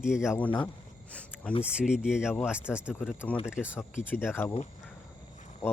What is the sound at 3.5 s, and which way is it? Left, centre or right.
Speech, centre.